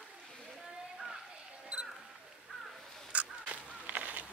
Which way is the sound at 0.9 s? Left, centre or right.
Centre.